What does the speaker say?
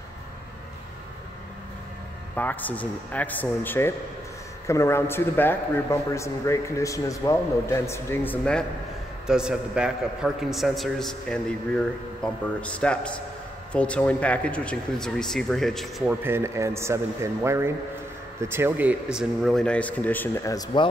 Box is in excellent shape. Coming around to the back, rear bumper is in great condition as well. No dents or dings in that. Does have the backup parking sensors and the rear bumper steps. Full towing package, which includes a receiver hitch, 4-pin and 7-pin wiring. The tailgate is in really nice condition as well.